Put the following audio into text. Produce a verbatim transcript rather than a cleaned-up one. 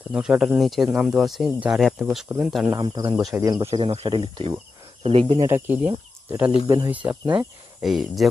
তো নকশাটার নিচে নাম দেওয়া আছে, যারে আপনি বস করবেন তার নামটা ওখানে বসাই দিন, বসাই দিয়ে নকশাটি লিখতে হইব। তো লিখবেন এটা কী দিয়ে, এটা লিখবেন হয়েছে আপনার এই যে।